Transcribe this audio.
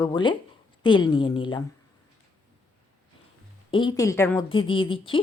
বলে তেল নিয়ে নিলাম। এই তেলটার মধ্যে দিয়ে দিচ্ছি।